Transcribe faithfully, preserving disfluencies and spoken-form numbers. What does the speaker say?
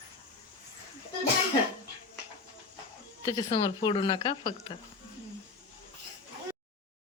त्याच्यासमोर फोडू नका फक्त.